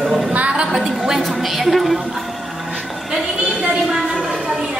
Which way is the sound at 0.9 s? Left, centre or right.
Centre.